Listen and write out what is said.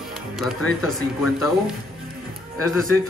La 3050U. Es decir,